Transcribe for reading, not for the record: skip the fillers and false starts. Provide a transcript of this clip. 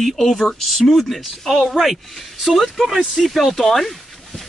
Over smoothness. All right, so let's put my seatbelt on.